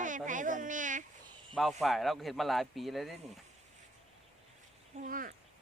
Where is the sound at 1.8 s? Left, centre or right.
Centre.